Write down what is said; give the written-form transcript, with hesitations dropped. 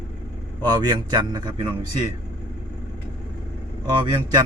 อเวียงจันทน์นะครับพี่น้อง FC อเวียงจันทน์